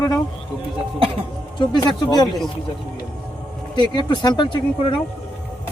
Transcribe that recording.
করে নাও। 24 142। 24 142। 24 142। ঠিক, একটু স্যাম্পল চেকিং করে নাও।